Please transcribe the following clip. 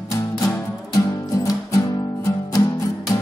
(no speech)